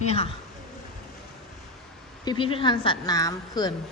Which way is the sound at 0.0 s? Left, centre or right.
Centre.